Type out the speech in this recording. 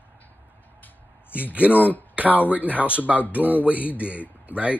You get on Kyle Rittenhouse about doing what he did, right?